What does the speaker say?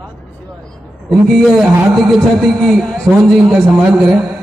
इनकी ये हार्दिक इच्छा थी कि सोहन जी इनका सम्मान करें।